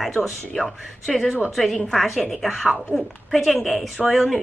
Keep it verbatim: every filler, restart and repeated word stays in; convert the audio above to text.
来做使用。所以这是我最近发现的一个好物，推荐给所有女。